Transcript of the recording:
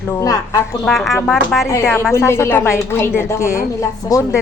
না আর কোনো বা আমার বাড়িতে আমার চাচাতো ভাই বোনদেরকে।